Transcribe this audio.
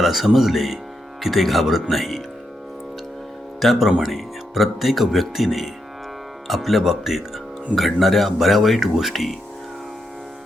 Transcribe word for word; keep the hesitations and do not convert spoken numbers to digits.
समजले की ते घाबरत नाही. त्याप्रमाणे प्रत्येक व्यक्तीने आपल्या बाबतीत घडणाऱ्या बऱ्या वाईट गोष्टी.